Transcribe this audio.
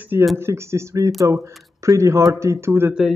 and 63, so pretty hard D2 that they